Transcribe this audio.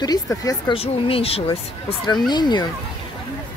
Туристов, я скажу, уменьшилось по сравнению.